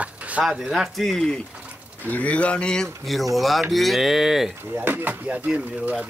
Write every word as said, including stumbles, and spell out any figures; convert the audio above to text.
Άντε, να έρθει. Η ρίγανη, μυρολάτι. Ναι. Γιατί, γιατί μυρολάτι.